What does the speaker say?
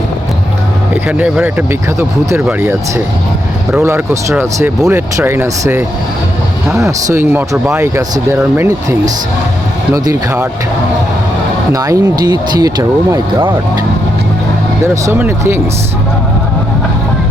এখানে এবার একটা বিখ্যাত ভূতের বাড়ি আছে, রোলার কোস্টার আছে, বুলেট ট্রেন আছে, হ্যাঁ, swing motor bike আছে। There are many things. নদীর ঘাট, 9D theatre, oh my God, there are so many things.